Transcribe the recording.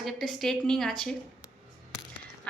একটা স্ট্রেটনিং আছে।